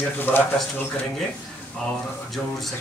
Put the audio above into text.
तो बड़ा फेस्टिवल करेंगे और जो।